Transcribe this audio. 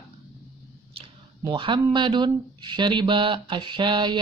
Muhammadun syariba asyaya.